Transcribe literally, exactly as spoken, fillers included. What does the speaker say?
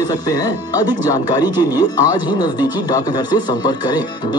सकते हैं। अधिक जानकारी के लिए आज ही नजदीकी डाकघर से संपर्क करें।